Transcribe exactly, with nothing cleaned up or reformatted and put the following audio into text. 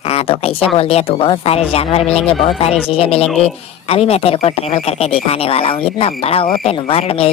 हाँ तो कैसे बोल दिया तू, बहुत सारे जानवर मिलेंगे, बहुत सारी चीजें मिलेंगी। अभी मैं तेरे को ट्रेवल करके दिखाने वाला हूँ। इतना बड़ा ओपन वर्ल्ड मिल।